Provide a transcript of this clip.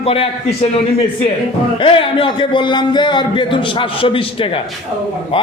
করে এক কিসের উনি মেসে। এই আমি ওকে বললাম যে ওর বেতন 720 টাকা।